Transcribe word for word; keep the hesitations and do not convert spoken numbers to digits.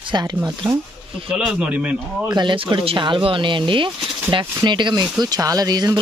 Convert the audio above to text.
శారీ మాత్రం. కలర్స్ ನೋಡಿ, main. Colours కూడా చాలా బాగున్నాయండి. డెఫినెట్గా మీకు చాలా రీజనబుల్.